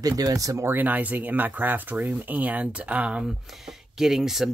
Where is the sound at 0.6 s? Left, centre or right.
Right.